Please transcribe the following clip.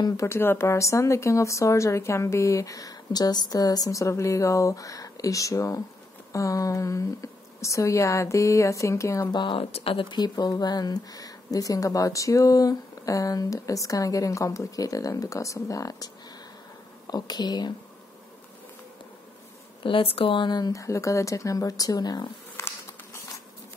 Particular person, the King of Swords, or it can be just some sort of legal issue. So yeah, they are thinking about other people when they think about you, and it's kind of getting complicated and because of that. Okay, let's go on and look at the deck number 2 now.